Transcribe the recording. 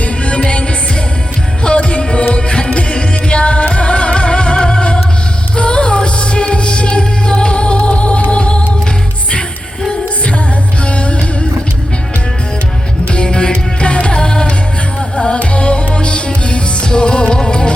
맹세 어디로 갔느냐. 꽃신 신고 사뿐사뿐 님을 따라가고 싶소.